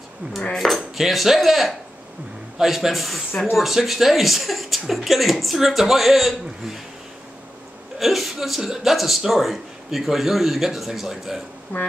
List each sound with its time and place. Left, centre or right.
0.6 s speech: centre
8.0 s speech: centre
11.7 s speech: left